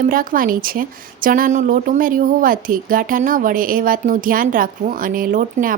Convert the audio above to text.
રાખવાની છે. ચણાનો લોટ ઉમેર્યો હોવાથી ગાંઠા ન વળે એ વાતનું ધ્યાન રાખવું અને લોટને.